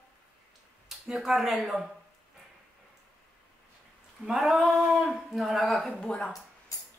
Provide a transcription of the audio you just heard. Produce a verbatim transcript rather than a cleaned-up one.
Nel carrello. Marò, no raga, che buona.